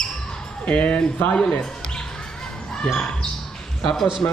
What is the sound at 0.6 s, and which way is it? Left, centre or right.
Speech, left.